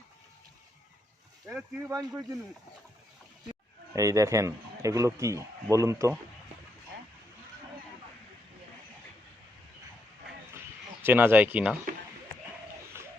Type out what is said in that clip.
এই দেখেন, এগুলো কি বলুন তো? চেনা যায় কি না?